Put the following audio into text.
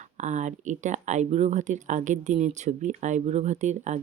আর এটা আইবুড়ো ভাতের আগের দিনের ছবি। আইবুড়ো ভাতের।